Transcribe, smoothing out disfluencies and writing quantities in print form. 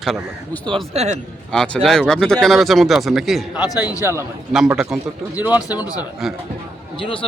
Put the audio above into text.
খারাপ লাগে। বুঝতে পারছেন? আচ্ছা, যাই হোক, আপনি তো কেনা বেচার মধ্যে আছেন নাকি? আচ্ছা, ইনশাআল্লাহ ভাই। নাম্বারটা কোন তো একটু? 01727 07।